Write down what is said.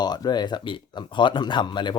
ด้วย speed คอร์สนำๆมาเลย